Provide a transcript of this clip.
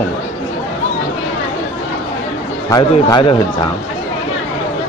排队排得很长。